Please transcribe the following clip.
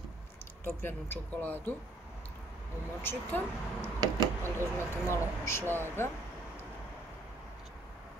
Topljenu čokoladu umočite, onda uzmete malo šlaga.